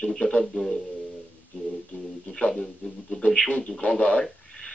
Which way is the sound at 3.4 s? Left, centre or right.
Left.